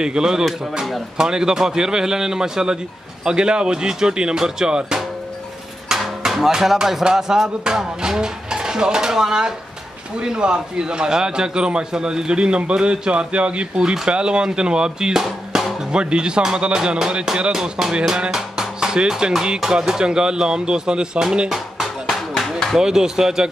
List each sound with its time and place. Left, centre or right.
0.0 s a man's voice: centre
22.4 s a sound: centre
22.8 s a man's voice: centre